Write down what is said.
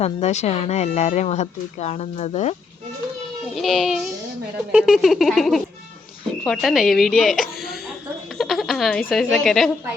സന്തോഷമാണ് എല്ലാവരുടെയും മുഖത്ത് കാണുന്നത്. फोटो नहीं, वीडियो। हाँ, ऐसा ऐसा करो।